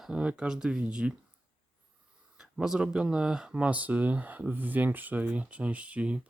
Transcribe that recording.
każdy widzi. Ma zrobione masy w większej części.